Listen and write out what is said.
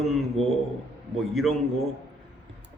거, 뭐 이런 거.